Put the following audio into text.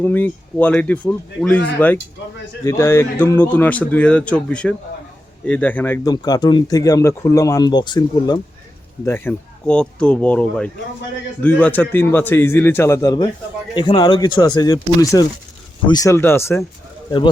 একদমই কোয়ালিটিফুল police bike, যেটা একদম নতুন আসছে 2024-এর। এই দেখেন, একদম কার্টুন থেকে আমরা খুললাম, আনবক্সিং করলাম। দেখেন কত বড় বাইক, দুই বাচ্চা তিন বাচ্চা ইজিলি চালাতে পারবে। এখানে আরও কিছু আছে, যে পুলিশের হুইসেলটা আছে। এরপর।